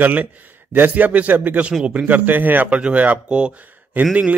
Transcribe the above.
कर लें। जैसे ही आप इस एप्लीकेशन को ओपन करते हैं, यहाँ पर जो है आपको हिंदी इंग्लिश।